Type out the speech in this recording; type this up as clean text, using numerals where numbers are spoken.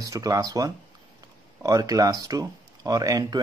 To class 1 or class 2 or end to